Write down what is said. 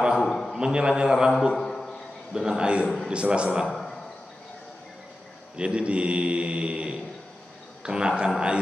Menyela-nyela rambut dengan air di sela-sela. Jadi dikenakan air.